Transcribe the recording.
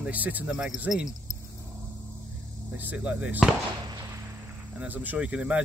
They sit in the magazine, they sit like this. And as I'm sure you can imagine,